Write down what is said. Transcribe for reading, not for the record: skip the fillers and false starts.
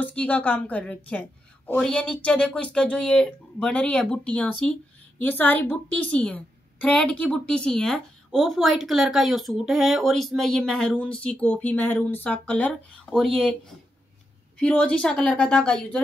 उसकी का काम कर रखा है। और ये नीचे देखो इसका जो ये बन रही है बुट्टियां सी, ये सारी बुट्टी सी है, थ्रेड की बुट्टी सी है। Of white colour का ये सूट है और इसमें ये मेहरून सी, कॉफी मेहरून सा कलर और ये फिरोजी सा कलर का धागा यूज।